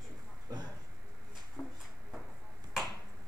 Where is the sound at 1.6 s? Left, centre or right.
Left.